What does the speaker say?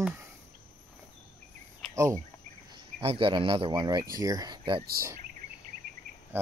Oh, I've got another one right here that's